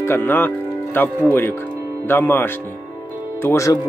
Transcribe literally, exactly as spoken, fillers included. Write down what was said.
На топорик домашний. Тоже.